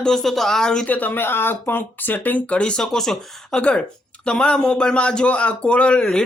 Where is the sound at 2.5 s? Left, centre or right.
Left.